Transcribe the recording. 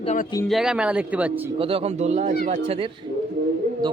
আমরা তিন জায়গায় মেলা দেখতে পাচ্ছি, কত রকম দোলনা আছে বাচ্চাদের।